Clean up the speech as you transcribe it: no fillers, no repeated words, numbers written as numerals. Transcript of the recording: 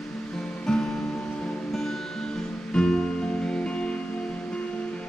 (no speech)